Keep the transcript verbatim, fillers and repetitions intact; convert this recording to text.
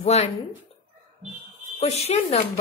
One, question number.